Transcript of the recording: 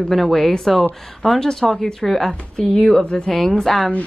We've been away, so I want to just talk you through a few of the things.